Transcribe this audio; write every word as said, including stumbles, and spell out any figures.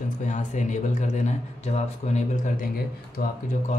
को यहाँ से इनेबल कर देना है। जब आप इसको इनेबल कर देंगे तो आपकी जो कॉल।